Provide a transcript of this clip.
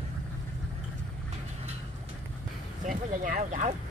Xe có về nhà đâu chở.